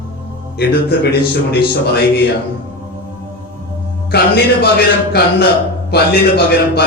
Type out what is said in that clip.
എടുത്തു പിടിച്ചുകൊണ്ട് ഈശോ പറയുകയാണ്, കണ്ണിന് പകരം കണ്ണ്, പല്ലിന് പകരം.